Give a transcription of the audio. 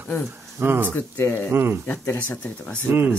作ってやってらっしゃったりとかするから。